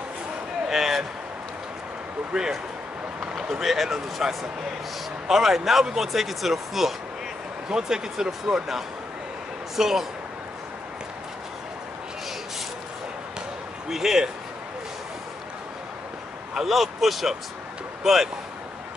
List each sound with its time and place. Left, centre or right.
0.7 s speech: centre
2.3 s a man's voice: centre
13.8 s speech: centre
16.5 s speech: centre